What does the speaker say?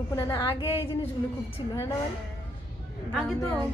না, আগে এই জিনিসগুলো খুব ছিল, হ্যাঁ না ভাই? আগে তো।